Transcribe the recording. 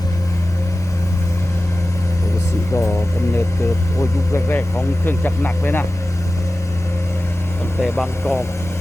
โทกสิก็กำเนิดเกิดโอ้ยยุคแรกๆของเครื่องจักรหนักเลยนะ ตั้งแต่บางกอก